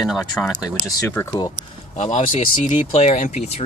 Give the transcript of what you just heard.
Electronically, which is super cool. Obviously a CD player, MP3.